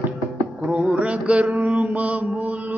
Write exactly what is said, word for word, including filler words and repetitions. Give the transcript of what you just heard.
క్రూర కర్మములు.